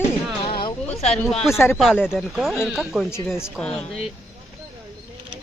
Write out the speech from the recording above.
ఉప్పు సరిపోలేదనుకో ఇంకా కొంచెం వేసుకోవాలి.